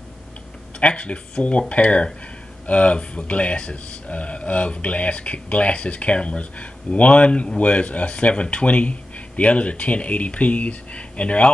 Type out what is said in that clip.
Actually, four pair of glasses cameras. One was a 720, the other the 1080p's, and they're all.